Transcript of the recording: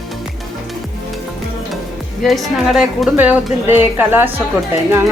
Guys, ഞങ്ങളുടെ കുടുംബയോഗത്തിന്റെ കലാശക്കൊട്ട്. ഞങ്ങൾ.